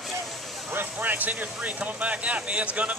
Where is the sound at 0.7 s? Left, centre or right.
Right.